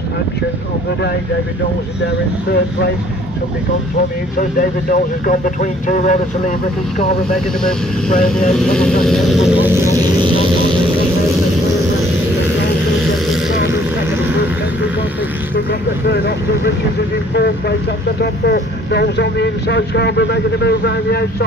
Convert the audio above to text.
Action of the day. David Knowles is there in third place. Somebody gone from the inside. David Knowles has gone between two riders to leave. Ricky Scarborough making the move round the outside. We've got the third. Austin Richards is in fourth place up the top four. Knowles on the inside. Scarborough making the move round the outside.